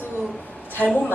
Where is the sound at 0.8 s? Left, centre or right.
Left.